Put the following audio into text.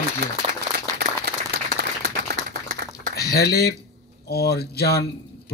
किया। हेले और जान।